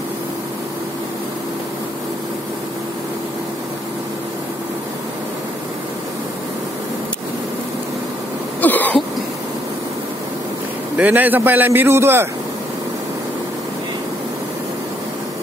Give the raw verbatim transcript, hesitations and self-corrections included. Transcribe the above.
Dia naik sampai line biru tu lah.